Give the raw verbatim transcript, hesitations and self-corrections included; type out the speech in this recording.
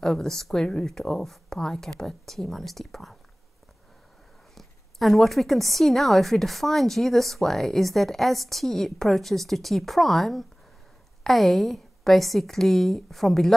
over the square root of pi kappa t minus t prime. And what we can see now, if we define g this way, is that as t approaches to t prime, a basically from below